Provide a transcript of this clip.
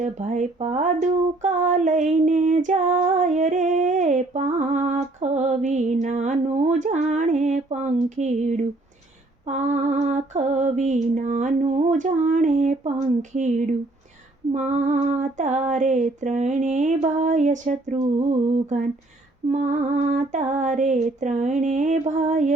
ભાઈ પાદુકા લઈને જાય રે, પાંખ વિનાનું જાણે પંખીડું, પાંખ વિનાનું જાણે પંખીડું. મા તારે ત્રણે ભાઈ શત્રુઘ્ન, મા તારે ત્રણે ભાઈ.